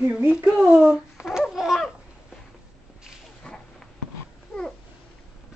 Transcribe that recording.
Here we go.